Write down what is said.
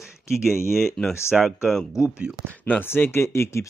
ki genyen nan chak gwoup yo. Nan 5 ekip.